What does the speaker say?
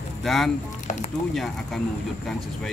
Dan tentunya akan mewujudkan sesuai.